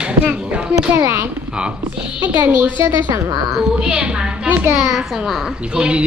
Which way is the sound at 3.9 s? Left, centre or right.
Right.